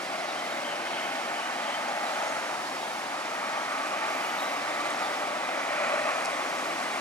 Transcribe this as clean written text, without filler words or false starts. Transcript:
(no speech)